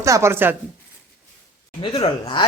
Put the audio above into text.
પ્રસાદ. મિત્રો.